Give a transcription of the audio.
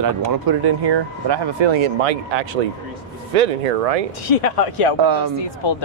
I'd want to put it in here, but I have a feeling it might actually fit in here, right? Yeah, with those seats pulled